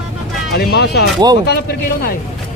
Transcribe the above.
Alimasag. Wow. Magkano per kilo na eh?